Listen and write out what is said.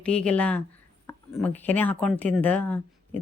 ಟೀಗೆಲ್ಲ ಕೆನೆ ಹಾಕೊಂಡು ತಿಂದು.